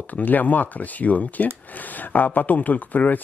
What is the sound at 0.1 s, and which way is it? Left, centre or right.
Speech, left.